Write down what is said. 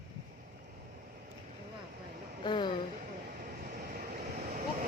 ว่าไปเนาะ เออ